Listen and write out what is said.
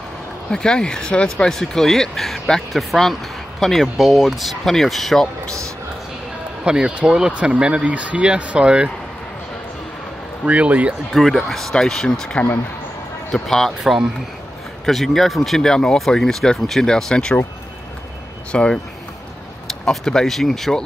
Okay, so that's basically it. Back to front, plenty of boards, plenty of shops, plenty of toilets and amenities here. So really good station to come and depart from, because you can go from Qingdao North or you can just go from Qingdao Central. So off to Beijing shortly.